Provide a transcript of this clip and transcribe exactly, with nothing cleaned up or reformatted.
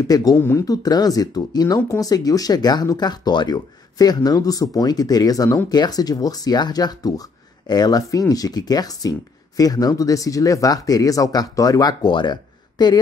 Pegou muito trânsito e não conseguiu chegar no cartório. Fernando supõe que Teresa não quer se divorciar de Arthur. Ela finge que quer sim. Fernando decide levar Teresa ao cartório agora. Teresa